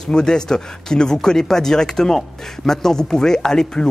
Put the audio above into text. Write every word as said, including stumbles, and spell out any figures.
Modeste qui ne vous connaît pas directement. Maintenant, vous pouvez aller plus loin.